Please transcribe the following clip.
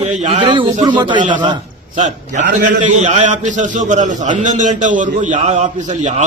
ಇದ್ರಲ್ಲಿ ಒಬ್ರು ಮಾತ್ರ ಇದ್ದಾರಾ? ಸರ್, 10 ಗಂಟೆಗೆ ಯಾವ ಆಫೀಸರ್ಸು ಬರಲ್ಲ ಸರ್. 11 ಗಂಟೆವರೆಗೂ ಯಾವ ಆಫೀಸಲ್ಲಿ ಯಾವ.